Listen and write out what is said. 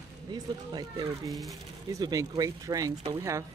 These look like these would make great drinks, but we have